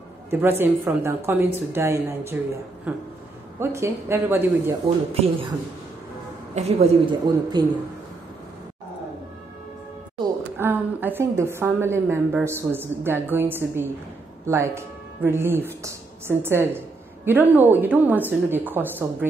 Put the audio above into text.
They brought him from than coming to die in Nigeria. Okay, everybody with their own opinion. Everybody with their own opinion. So I think the family members they are going to be like relieved. Sincerely, you don't know, you don't want to know the cost of bringing.